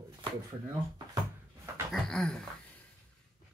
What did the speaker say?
It's good for now.